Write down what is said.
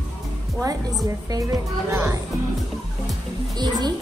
What is your favorite ride? Easy.